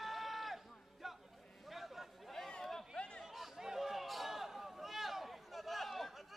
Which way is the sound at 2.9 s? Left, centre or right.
Left.